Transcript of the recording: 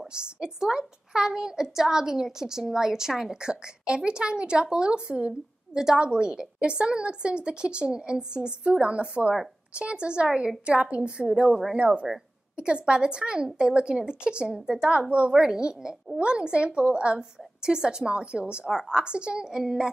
It's like having a dog in your kitchen while you're trying to cook. Every time you drop a little food, the dog will eat it. If someone looks into the kitchen and sees food on the floor, chances are you're dropping food over and over, because by the time they look into the kitchen, the dog will have already eaten it. One example of two such molecules are oxygen and